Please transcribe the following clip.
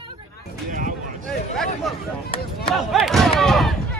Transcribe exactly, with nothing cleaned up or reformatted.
Yeah, I watched. Hey, back him up. Hey!